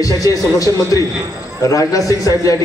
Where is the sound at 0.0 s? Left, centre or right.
Left.